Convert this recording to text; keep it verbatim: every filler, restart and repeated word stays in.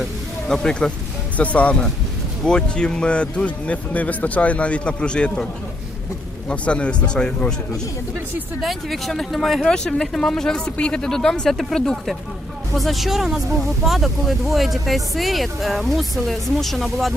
Наприклад, це саме. Потім е, дуже не, не вистачає навіть на прожиток. На все не вистачає грошей дуже. Більшість студентів, якщо в них немає грошей, в них немає можливості поїхати додому, взяти продукти. Позавчора у нас був випадок, коли двоє дітей-сиріт мусили, змушена була.